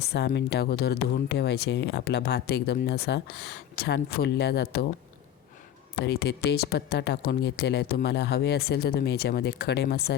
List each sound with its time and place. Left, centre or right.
0.0 s speech: left
6.0 s speech: left